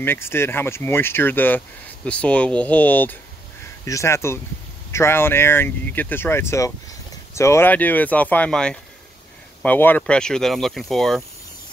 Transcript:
Mixed it, how much moisture the soil will hold. You just have to trial and error and you get this right. So what I do is I'll find my water pressure that I'm looking for.